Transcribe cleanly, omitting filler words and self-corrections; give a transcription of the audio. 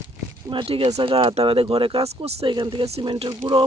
মাটি গেছে গা, তারা ঘরে কাজ করছে, এখান থেকে সিমেন্টের গুঁড়ো।